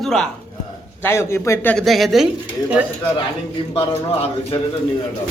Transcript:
জোড়া। যাই হোক, এই পেটটাকে দেখে দেই। এই বাচ্চাটা রানিং ডিম পাড়ানো, আর ওই সাইডটা নিউ।